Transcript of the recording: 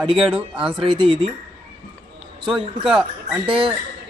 అడిగాడు, ఆన్సర్ అయితే ఇది. సో ఇంకా అంటే.